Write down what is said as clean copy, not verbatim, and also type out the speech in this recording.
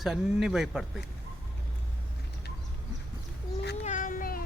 అన్నీ భయపడతాయి.